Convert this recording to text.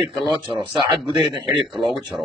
Xidhiidhka loo jaro saacad gudaheed in xidhiidhka loogu jaro.